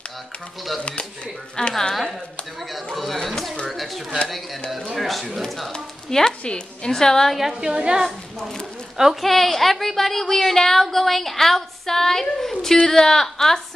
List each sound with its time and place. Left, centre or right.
0.8 s speech: left
1.7 s a woman's voice: centre
6.4 s a woman's voice: left
6.9 s a woman's voice: centre
7.5 s a woman's voice: centre
9.2 s a woman's voice: centre